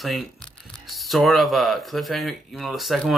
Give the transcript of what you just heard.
Sort of a cliffhanger, even though the second one.